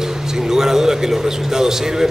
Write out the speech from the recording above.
Sin lugar a duda que los resultados sirven.